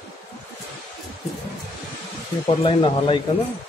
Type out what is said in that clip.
पेपरलाई नहलाइकन।